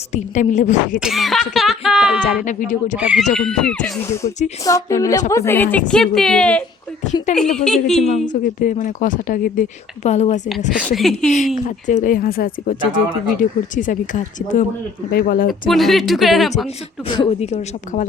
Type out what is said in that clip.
তিনটা মিলে বসে গেছে মাংস খেতে, তাই জানে না ভিডিও করছে। তারপর যখন দেখেছি ভিডিও করছি, সব মিলে বসে গেছে খেতে। তিনটা মিলে বসে গেছে মাংস খেতে, মানে কষাটা খেতে খুব ভালোবাসে এরা সব খাচ্ছে, ওরাই হাসাহাসি করছে যে তুই ভিডিও করছিস আমি খাচ্ছি, তো ওটাই বলা হচ্ছে। পনিরের টুকরা না, মাংসের টুকরা। ওদিকে ওরা সব খাবার।